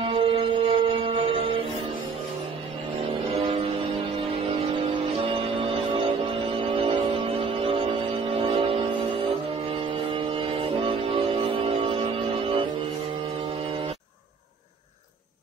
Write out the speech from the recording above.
(no speech)